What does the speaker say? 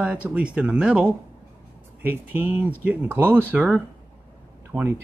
It's at least in the middle. 18's getting closer. 22.